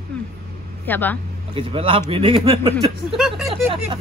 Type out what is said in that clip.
Siapa? Oke, coba lambene ngene pedes.